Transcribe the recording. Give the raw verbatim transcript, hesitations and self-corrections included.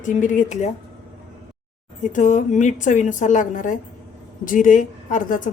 कोथिंबीर घेतल्या. इथं मीठ चवीनुसार लागणार आहे. जिरे अर्धा चमचा.